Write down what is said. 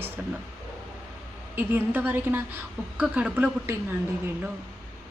ఇది ఎంతవరకైనా ఒక్క కడుపులో పుట్టిందండి వీళ్ళు.